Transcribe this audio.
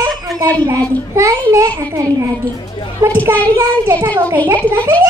Akarirangi, hwaĩ-inĩ akarirangi. Mũtikarigwo njĩtagwo kairĩtu gakenya.